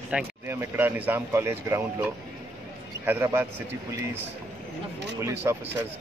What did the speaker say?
Thank ఉదయం ఇక్కడ Nizam college గ్రౌండ్లో Hyderabad city police officers.